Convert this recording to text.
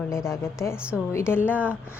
ಒಳ್ಳೆಯದಾಗುತ್ತೆ. ಸೊ ಇದೆಲ್ಲ.